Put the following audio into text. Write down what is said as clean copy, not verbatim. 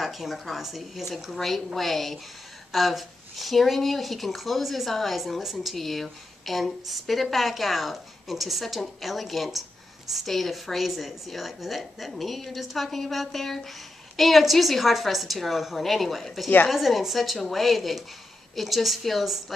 Came across. He has a great way of hearing you. He can close his eyes and listen to you and spit it back out into such an elegant state of phrases. You're like, was that me you're just talking about there? And, you know, it's usually hard for us to toot our own horn anyway, but he does it in such a way that it just feels